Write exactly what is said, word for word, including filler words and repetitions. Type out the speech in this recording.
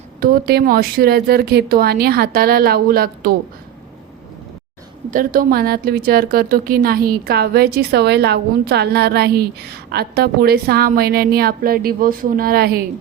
तो ते मॉइश्चरायझर घेतो आणि हाताला लावू लागतो. तर तो मनातला विचार करतो की नाही, काव्याची सवय लागून चालणार नाही. आत्ता पुढे सहा महिन्यांनी आपला डिवोर्स होणार आहे.